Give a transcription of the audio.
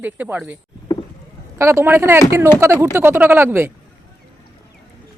দেখতে পারবে। কাকা, তোমার এখানে একদিন নৌকাতে ঘুরতে কত টাকা লাগবে?